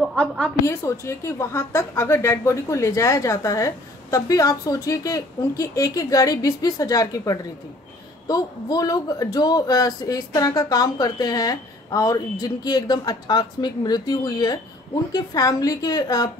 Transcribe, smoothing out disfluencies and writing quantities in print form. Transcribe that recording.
तो अब आप ये सोचिए कि वहाँ तक अगर डेड बॉडी को ले जाया जाता है तब भी आप सोचिए कि उनकी एक एक गाड़ी 20-20 हज़ार की पड़ रही थी। तो वो लोग जो इस तरह का काम करते हैं और जिनकी एकदम आकस्मिक मृत्यु हुई है, उनके फैमिली के।